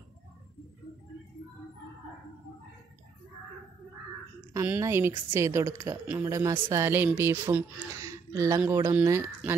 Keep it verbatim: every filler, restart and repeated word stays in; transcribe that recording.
നന്നായി മിക്സ് ചെയ്ത് കൊടുക്കുക. നമ്മുടെ മസാലയും ബീഫും എല്ലാം കൂടെ ഒന്ന്.